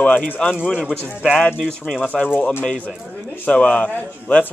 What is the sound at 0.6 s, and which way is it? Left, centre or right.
Speech, left.